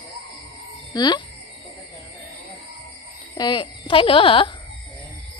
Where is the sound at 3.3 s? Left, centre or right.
Centre.